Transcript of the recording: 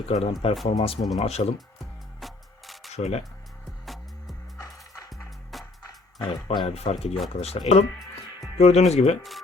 Tekrardan performans modunu açalım. Şöyle. Evet, bayağı bir fark ediyor arkadaşlar. Gördüğünüz gibi.